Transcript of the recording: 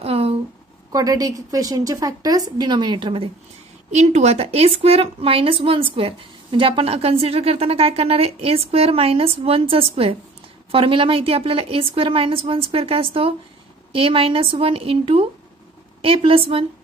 Quadratic इक्वेशनचे factors डिनॉमिनेटरमध्ये. In to आता a square minus one square, म्हणजे आपण कन्सिडर करताना काय करणार आहे? ए स्क्वेअर मायनस वनचा स्क्वेअर. फॉर्म्युला माहिती आहे आपल्याला, a square minus one square काय असतो? A minus one into a plus one.